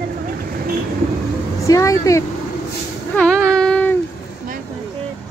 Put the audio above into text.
Si hi, Tip. Hi.